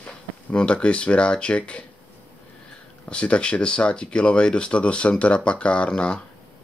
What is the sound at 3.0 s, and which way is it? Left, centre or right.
Speech, left.